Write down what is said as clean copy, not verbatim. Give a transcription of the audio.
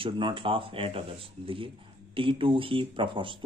Should not laugh at others. देखिए T2 ही prefers.